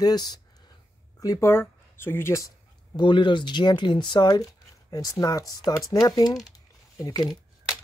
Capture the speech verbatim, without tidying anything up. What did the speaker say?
This clipper, so you just go a little gently inside and snap, start snapping, and you can.